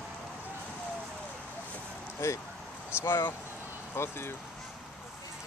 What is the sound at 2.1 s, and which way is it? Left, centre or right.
Speech, left.